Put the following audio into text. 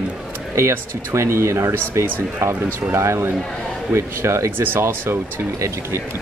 AS220, an artist space in Providence, Rhode Island, which exists also to educate people.